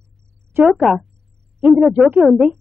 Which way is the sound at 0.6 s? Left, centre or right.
Centre.